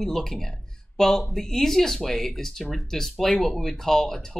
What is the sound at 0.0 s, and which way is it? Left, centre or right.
Speech, centre.